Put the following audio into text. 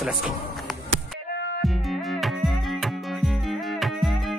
Let's go.